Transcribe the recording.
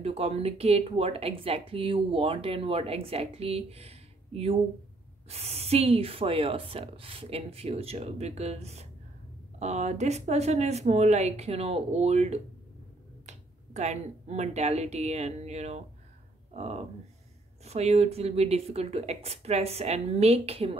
To communicate what exactly you want and what exactly you see for yourself in future, because this person is more like, you know, old kind mentality, and you know, for you it will be difficult to express and make him